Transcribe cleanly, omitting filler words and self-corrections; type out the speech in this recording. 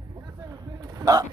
Ah.